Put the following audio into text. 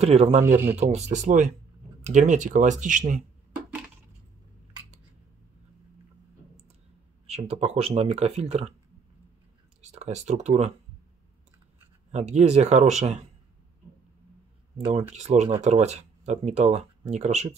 Равномерный толстый слой. Герметик эластичный. Чем-то похож на микрофильтр. То есть такая структура. Адгезия хорошая. Довольно-таки сложно оторвать от металла, не крошится.